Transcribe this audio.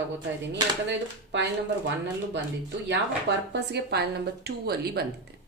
ತಗೋತಾ ಇದ್ದೀನಿ, ಯಾಕಂದರೆ ಇದು ಪೈಲ್ ನಂಬರ್ 1 ಅಲ್ಲೂ ಬಂದಿತ್ತು. ಯಾವ ಪರ್ಪಸ್ಗೆ ಪೈಲ್ ನಂಬರ್ 2 ಅಲ್ಲಿ ಬಂದಿದೆ?